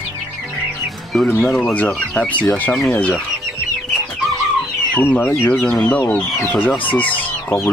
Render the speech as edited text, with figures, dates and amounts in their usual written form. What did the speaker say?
Ölümler olacak. Hepsi yaşamayacak. Bunları göz önünde tutacaksınız, kabul.